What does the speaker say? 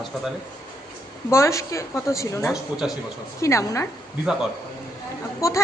হাসপাতালে। বয়স কত ছিল না? বয়স 85 বছর। কি নাম ওনার? বিভাকর। কোথায়?